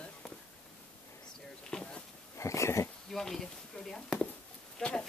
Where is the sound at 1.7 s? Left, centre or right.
Centre.